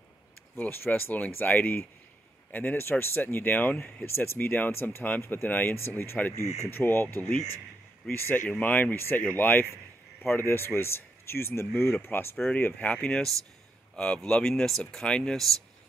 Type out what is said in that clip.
A little stress, a little anxiety, and then it starts setting you down. It sets me down sometimes, but then I instantly try to do Control Alt Delete, reset your mind, reset your life. Part of this was choosing the mood of prosperity, of happiness, of lovingness, of kindness.